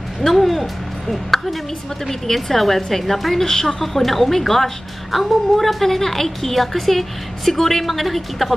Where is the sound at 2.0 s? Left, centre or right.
Centre.